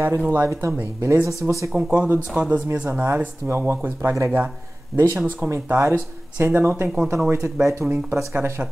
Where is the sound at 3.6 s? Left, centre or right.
Right.